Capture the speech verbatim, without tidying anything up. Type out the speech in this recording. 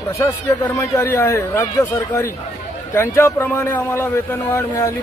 प्रशासकीय कर्मचारी आहे राज्य सरकारी, त्यांच्याप्रमाणे आम्हाला वेतनवाढ मिळाली.